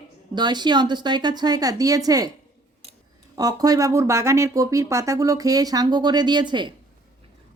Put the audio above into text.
দশই অন্তস্তয়কার ছয়কা দিয়েছে। অক্ষয়বাবুর বাগানের কপির পাতাগুলো খেয়ে সাঙ্গ করে দিয়েছে।